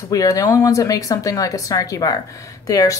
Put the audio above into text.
We are the only ones that make something like a Snarky Bar. They are